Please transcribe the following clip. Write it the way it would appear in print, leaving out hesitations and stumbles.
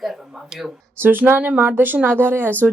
કરવામાં આવ્યો. સૂચના અને માર્ગદર્શન આધારે એસઓજી.